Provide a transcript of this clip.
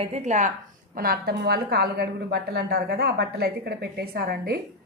అయితే ఇట్లా మన అత్తమ్మ వాళ్ళు కాలు గడుగుడు బట్టలు అంటారు కదా, ఆ బట్టలు అయితే ఇక్కడ పెట్టేశారండి.